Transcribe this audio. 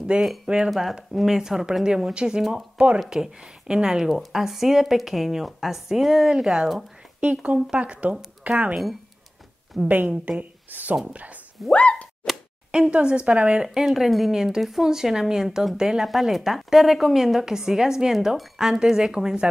De verdad me sorprendió muchísimo porque en algo así de pequeño, así de delgado y compacto caben 20 sombras. ¿What? Entonces, para ver el rendimiento y funcionamiento de la paleta, te recomiendo que sigas viendo antes de comenzar.